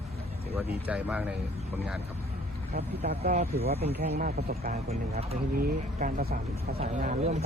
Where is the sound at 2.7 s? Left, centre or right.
Right.